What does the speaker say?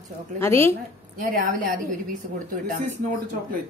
അതി ഞാൻ രാവിലെ ആദ്യം ഒരു പീസ് കൊടുത്തു വിട്ടാ. This is not chocolate.